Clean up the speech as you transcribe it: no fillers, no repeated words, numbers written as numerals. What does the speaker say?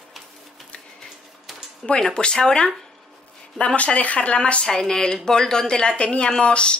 Bueno, pues ahora vamos a dejar la masa en el bol donde la teníamos.